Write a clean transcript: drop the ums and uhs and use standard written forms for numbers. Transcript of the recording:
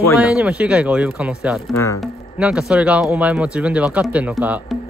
お前にも被害が及ぶ可能性ある。うん。なんかそれがお前も自分で分かってんのか。